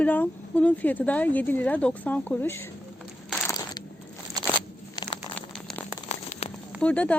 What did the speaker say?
Gram. Bunun fiyatı da 7 lira 90 kuruş. Burada da